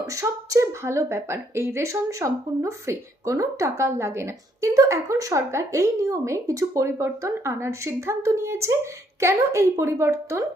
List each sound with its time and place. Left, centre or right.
0.1 s speech: right